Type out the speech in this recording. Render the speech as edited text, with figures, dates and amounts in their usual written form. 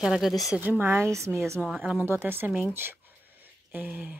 Quero agradecer demais mesmo, ó. Ela mandou até semente.